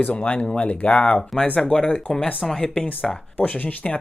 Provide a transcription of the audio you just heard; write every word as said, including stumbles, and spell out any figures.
Online não é legal, mas agora começam a repensar. Poxa, a gente tem